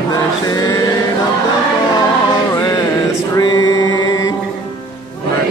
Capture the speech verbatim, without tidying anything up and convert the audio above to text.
The shade of the forest tree.